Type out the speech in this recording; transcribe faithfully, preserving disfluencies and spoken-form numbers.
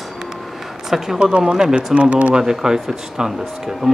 先ほどもね、別の動画で解説したんですけれども。